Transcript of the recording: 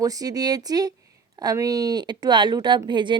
বসিয়ে দিয়েছি। আমি একটু আলুটা ভেজে।